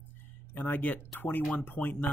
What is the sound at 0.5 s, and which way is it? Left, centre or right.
Speech, left.